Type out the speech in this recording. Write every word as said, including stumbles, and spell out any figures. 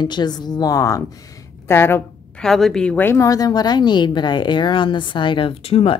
Inches long. That'll probably be way more than what I need, but I err on the side of too much.